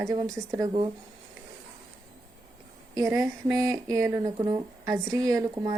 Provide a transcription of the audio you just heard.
రాజవంశస్థుడగు యెరహ్మెయేలునకును అజ్రీయేలు.